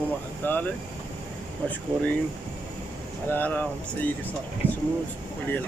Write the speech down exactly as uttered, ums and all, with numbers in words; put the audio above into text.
ومع ذلك مشكورين على آرائهم سيدي صاحب السمو ولي.